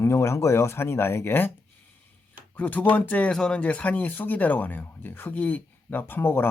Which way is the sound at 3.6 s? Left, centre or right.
Left.